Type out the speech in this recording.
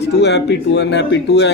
Too happy, too unhappy, too.